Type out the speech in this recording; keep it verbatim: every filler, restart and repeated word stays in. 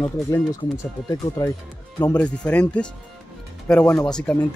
Otras lenguas como el zapoteco trae nombres diferentes, pero bueno, básicamente.